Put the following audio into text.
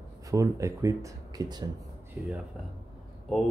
Full equipped kitchen. Here you have.